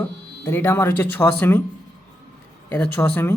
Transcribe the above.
তাহলে এটা আমার হচ্ছে 6 সেমি, এটা 6 সেমি।